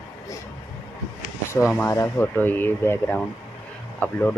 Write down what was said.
सो हमारा फ़ोटो ये background upload.